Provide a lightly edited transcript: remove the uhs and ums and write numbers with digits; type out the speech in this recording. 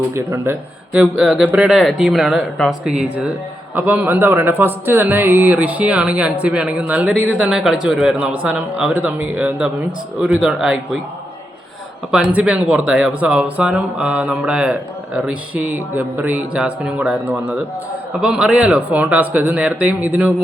നോക്കിയിട്ടുണ്ട്. ഗബ്രിയുടെ ടീമിനാണ് ടാസ്ക് ജയിച്ചത്. അപ്പം എന്താ പറയണ്ടേ, ഫസ്റ്റ് തന്നെ ഈ ഋഷി ആണെങ്കിൽ അൻസിബ ആണെങ്കിൽ നല്ല രീതിയിൽ തന്നെ കളിച്ച് വരുമായിരുന്നു. അവസാനം അവർ തമ്മിൽ എന്താ മീൻസ് ഒരു ഇത് ആയിപ്പോയി. അപ്പോൾ അൻസിബ അങ്ങ് പുറത്തായി. അപ്പോൾ അവസാനം നമ്മുടെ ഋഷി, ഗബ്രി, ജാസ്മിനും കൂടെ ആയിരുന്നു വന്നത്. അപ്പം അറിയാലോ ഫോൺ ടാസ്ക് ഇത് നേരത്തെയും ഇതിനു.